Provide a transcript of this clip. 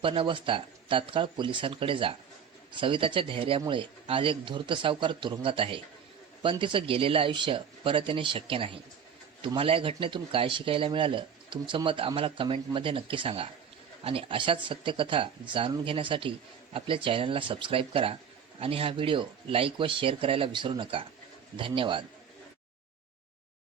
न बसता तात्काळ पोलिसांकडे जा. सविताच्या धैर्यामुळे आज एक धूर्त सावकार तुरुंगात आहे, पण तिचं गेलेलं आयुष्य परत येणे शक्य नाही. तुम्हाला या घटनेतून काय शिकायला मिळालं? तुमचं मत आम्हाला कमेंटमध्ये नक्की सांगा आणि अशाच सत्यकथा जाणून घेण्यासाठी आपल्या चॅनलला सबस्क्राईब करा आणि हा व्हिडिओ लाईक व शेअर करायला विसरू नका. धन्यवाद.